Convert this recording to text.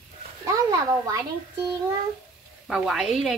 Đó là bà ngoại đang chiên á. Bà ngoại ý đang.